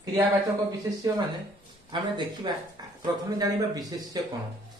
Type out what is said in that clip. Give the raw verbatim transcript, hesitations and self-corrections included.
କ୍ରିୟାବାଚକ ବିଶେଷ୍ୟ ମାନେ ଆମେ ଦେଖିବା, ପ୍ରଥମେ ଜାଣିବା ବିଶେଷ୍ୟ କଣ।